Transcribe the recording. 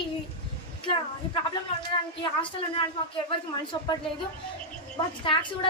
ఇట్లా ఈ ప్రాబ్లంలో ఉండడానికి, హాస్టల్లో ఉండడానికి మాకు ఎవరికి మనసు ఒప్పట్లేదు. మాకు స్నాక్స్ కూడా.